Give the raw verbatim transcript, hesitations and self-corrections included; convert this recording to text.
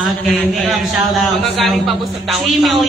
Okay, big love shout out. Mga galing pa po sa downtown.